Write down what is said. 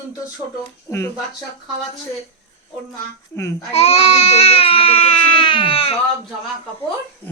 তো ছোট, ওকে বাচ্চা খাওয়াচ্ছে ওর মা, তাই জন্য আমি দৌড়ে ছাদে গেছি, সব জামা কাপড়।